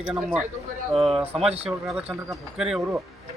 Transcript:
ಈಗ ನಮ್ಮ ಸಮಾಜ ಸೇವಕರಾದ ಚಂದ್ರಕಾಂತ್ ಹುಕ್ಕೇರಿ ಅವರು.